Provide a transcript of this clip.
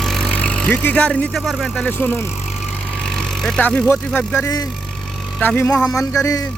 কি কি গাড়ি নিতে পারবেন তাহলে শুনুন। এ টাফি 45 গাড়ি, টাফি মহামান গাড়ি।